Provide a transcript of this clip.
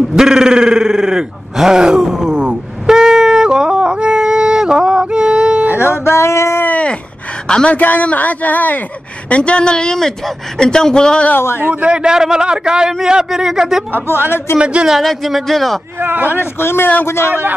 Dirr haw. Aloo baaye, amarkaana maxaa tahay? Intaana la yimid intaan kulooda waay. Muday dheer ma la arkaayo miyaa beriga kadib? Abu, alagti ma jilo, alagti ma jilo, waan isku yimid aan ku leeyahay.